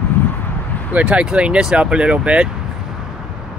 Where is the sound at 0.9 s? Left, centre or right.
Centre.